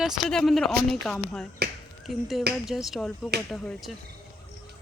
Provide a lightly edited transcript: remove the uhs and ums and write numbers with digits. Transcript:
গাছটাতে আমাদের অনেক আম হয়, কিন্তু এবার জাস্ট অল্প কটা হয়েছে।